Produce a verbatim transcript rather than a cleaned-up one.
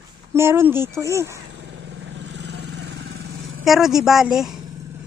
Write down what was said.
Meron dito eh. Pero di bale.